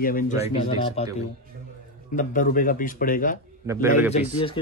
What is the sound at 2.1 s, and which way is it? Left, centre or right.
Speech, left.